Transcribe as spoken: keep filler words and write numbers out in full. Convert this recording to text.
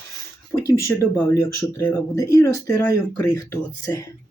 Потім ще добавлю, якщо треба буде. І розтираю в крихту оце.